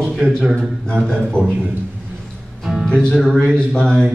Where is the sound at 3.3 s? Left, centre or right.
Centre.